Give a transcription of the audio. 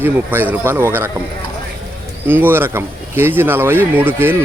35 రూపాయలు ఒక రకం. ఇంకొక రకం కేజీ 40, 3 కేజీలు.